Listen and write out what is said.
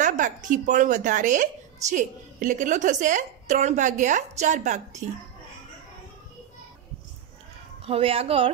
ભાગથી પણ વધારે છે. એટલે કેટલો થશે? 3 ભાગ્યા 4 ભાગથી. હવે આગળ.